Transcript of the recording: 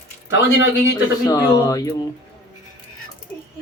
Tama din nakikita sa video. Sayang.